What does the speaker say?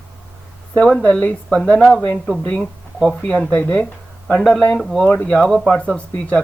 ಸೆವೆಂತಲ್ಲಿ "Spandana went to bring coffee" ಅಂತ ಇದೆ. Underline word ಯಾವ parts of speech?